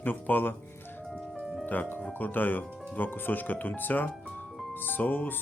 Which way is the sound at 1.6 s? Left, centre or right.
Left.